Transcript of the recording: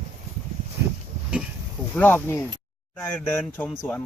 ปลูกรอบนี่ ได้เดินชมสวน